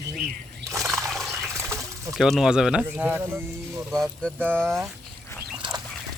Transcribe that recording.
কেউ নেওয়া যাবে না। বাগদা।